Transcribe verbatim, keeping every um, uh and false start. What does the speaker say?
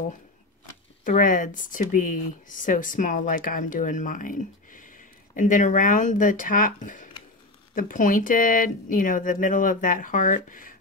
threads to be so small like I'm doing mine. And then around the top, the pointed, you know, the middle of that heart,